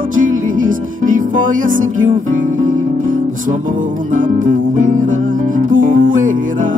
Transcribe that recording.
De lis, e foi assim que eu vi nosso amor na poeira, poeira.